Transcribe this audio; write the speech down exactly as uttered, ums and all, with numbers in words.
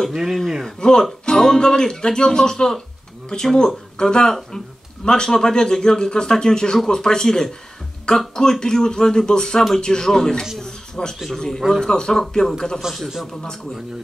Не-не-не. Вот. А он говорит, да дело в том, что... Почему, когда маршала Победы Георгия Константиновича Жукова спросили, какой период войны был самый тяжелый, с вашей точки зрения? Он сказал, сорок первый, когда фашисты под Москвой.